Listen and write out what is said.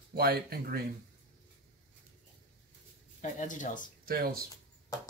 White, and green. All right, heads or tails? Tails.